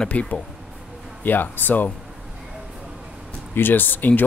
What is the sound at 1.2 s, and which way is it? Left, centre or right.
Speech, left.